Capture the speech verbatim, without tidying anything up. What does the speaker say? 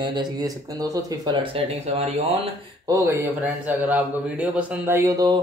जैसे कि देख सकते हैं दोस्तों thief alert settings हमारी ऑन हो गई है। फ्रेंड्स अगर आपको वीडियो पसंद आई हो तो।